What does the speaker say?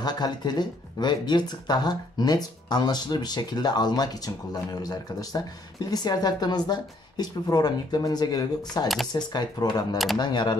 Daha kaliteli ve bir tık daha net anlaşılır bir şekilde almak için kullanıyoruz arkadaşlar. Bilgisayar taktığınızda hiçbir program yüklemenize gerek yok. Sadece ses kayıt programlarından yararlanabilirsiniz.